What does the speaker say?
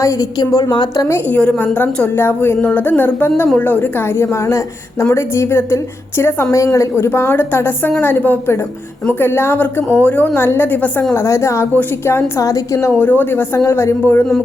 ഇരിക്കുമ്പോൾ മാത്രമേ ഈ ഒരു മന്ത്രം ചൊല്ലാവൂ എന്നുള്ളത് നിർബന്ധമുള്ള ഒരു കാര്യമാണ്. നമ്മുടെ ജീവിതത്തിൽ ചില സമയങ്ങളിൽ ഒരുപാട് തടസ്സങ്ങൾ അനുഭവപ്പെടും. നമുക്കെല്ലാവർക്കും ഓരോ നല്ല ദിവസങ്ങൾ, അതായത് ആഘോഷിക്കാൻ സാധിക്കുന്ന ഓരോ ദിവസങ്ങൾ വരുമ്പോഴും നമുക്ക്